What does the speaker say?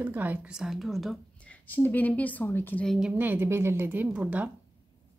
Gayet güzel durdu. Şimdi benim bir sonraki rengim neydi belirlediğim burada.